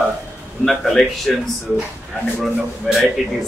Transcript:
ఉన్న collections and ఇక్కడ ఉన్న వెరైటీ.